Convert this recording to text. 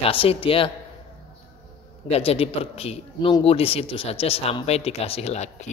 Kasih dia nggak jadi pergi, nunggu di situ saja sampai dikasih lagi.